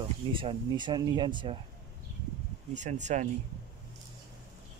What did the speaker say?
Nissan siya. Nissan Sunny.